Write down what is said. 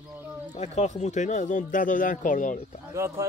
من کار خموت اینا از اون 10 دادن کار داره. کار.